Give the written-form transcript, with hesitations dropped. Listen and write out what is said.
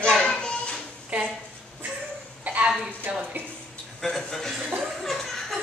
Ready? Okay. Abby, you're killing me.